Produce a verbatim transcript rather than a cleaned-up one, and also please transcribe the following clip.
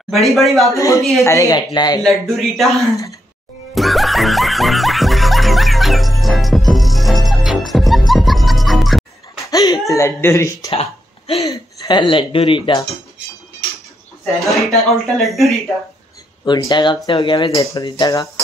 बड़ी बड़ी बातें होती है। अरे घटना है। लड्डू रीटा। लड्डू रीटा, लड्डू रीटा, सेनोरीटा का उल्टा लड्डू रीटा। उल्टा कब से हो गया मैं सेनोरीटा का?